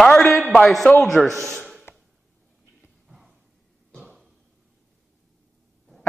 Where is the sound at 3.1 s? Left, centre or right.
Centre.